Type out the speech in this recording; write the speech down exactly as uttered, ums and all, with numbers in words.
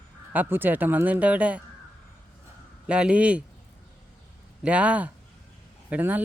അപ്പുച്ചേട്ടൻ വന്നിട്ടുണ്ട് അവിടെ. ലാലി ഡാ, ഇവിടെ നല്ല.